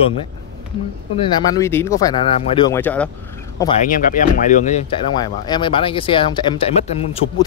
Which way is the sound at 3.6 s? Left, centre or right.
Left.